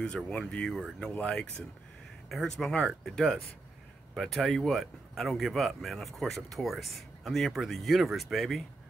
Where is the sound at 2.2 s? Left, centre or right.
Centre.